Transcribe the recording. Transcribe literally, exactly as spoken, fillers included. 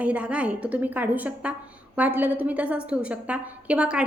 काही धागा आहे तो तुम्ही काढू शकता, वाटलं तर तुम्ही तसाच ठेवू शकता किंवा काढ.